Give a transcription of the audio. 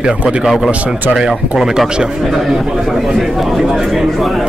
Ja kotikaukalossa nyt sarjaa 3-2.